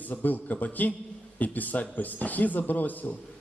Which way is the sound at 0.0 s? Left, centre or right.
Left.